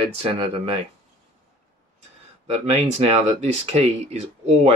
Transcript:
Dead center to me. That means now that this key is always